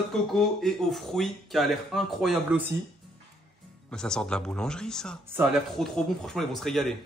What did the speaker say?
Coco et aux fruits qui a l'air incroyable aussi. Mais ça sort de la boulangerie, ça. Ça a l'air trop trop bon, franchement, ils vont se régaler.